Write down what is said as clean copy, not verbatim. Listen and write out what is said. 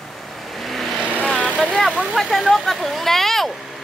ตอนเนี้ยบึงพัชนกก็ถึงแล้ว